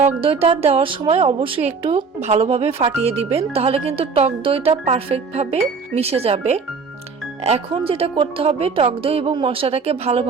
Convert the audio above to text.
টক দইটা দেওয়ার সময় অবশ্যই একটু ভালোভাবে ফাটিয়ে দিবেন, তাহলে কিন্তু টক দইটা পারফেক্টভাবে মিশে যাবে। এখন যেটা করতে হবে, টক দই এবং মশলাটাকে ভালোভাবে